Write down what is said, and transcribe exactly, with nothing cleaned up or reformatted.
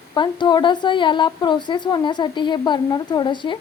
पण थोडंसं याला प्रोसेस होण्यासाठी हे बर्नर थोडेसे.